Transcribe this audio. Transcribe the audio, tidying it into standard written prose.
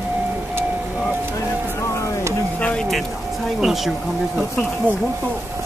最後の瞬間です。もう本当。